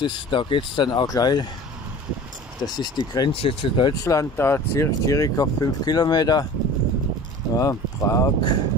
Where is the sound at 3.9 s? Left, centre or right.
Left.